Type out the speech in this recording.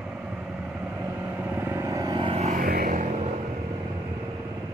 (no speech)